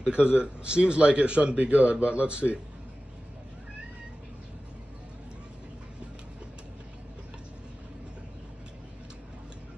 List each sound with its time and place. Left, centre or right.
0.0 s a man's voice: right